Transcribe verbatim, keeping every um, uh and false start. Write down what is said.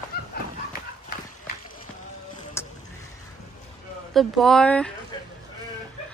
The bar.